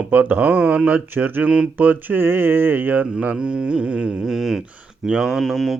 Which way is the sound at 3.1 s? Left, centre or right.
Right.